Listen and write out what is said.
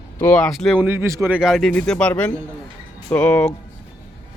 তো আসলে 19-20 করে গাড়িটি নিতে পারবেন। তো।